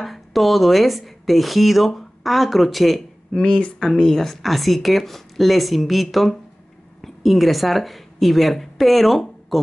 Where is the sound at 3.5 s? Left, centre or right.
Left.